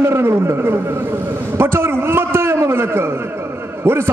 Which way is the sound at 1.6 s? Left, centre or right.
Right.